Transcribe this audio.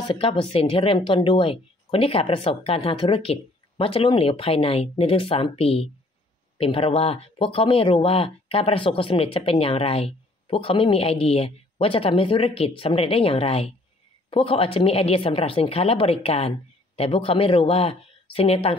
99%ที่เริ่มต้นด้วย คนที่ขาดประสบการณ์ทางธุรกิจมักจะล้มเหลวภายใน 1-3 ปี เป็นเพราะว่าพวกเขาไม่รู้ว่าการประสบความสำเร็จจะเป็นอย่างไร พวกเขาไม่มีไอเดียว่าจะทำให้ธุรกิจสำเร็จได้อย่างไร พวกเขาอาจจะมีไอเดียสำหรับสินค้าและบริการ แต่พวกเขาไม่รู้ว่าสิ่งต่าง